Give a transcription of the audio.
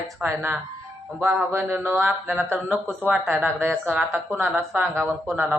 व्हायना. भावा बहिणीनं, आपल्याला तर नकोच वाटायला लागलं. आता कुणाला सांगावं, कुणाला.